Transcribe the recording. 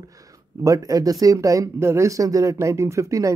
But at the same time, the resistance there at 1950,